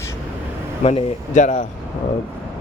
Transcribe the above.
মানে যারা।